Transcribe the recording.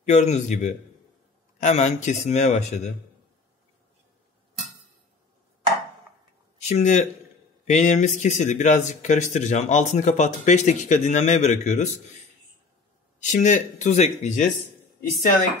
Gördüğünüz gibi hemen kesilmeye başladı. Şimdi peynirimiz kesildi. Birazcık karıştıracağım. Altını kapatıp 5 dakika dinlemeye bırakıyoruz. Şimdi tuz ekleyeceğiz. İsteyen